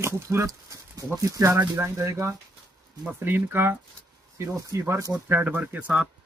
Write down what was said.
खूबसूरत बहुत ही प्यारा डिजाइन रहेगा, मसलिन का सिरोस्की वर्क और थ्रेड वर्क के साथ।